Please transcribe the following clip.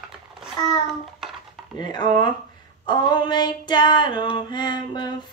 O. O. Old MacDonald had a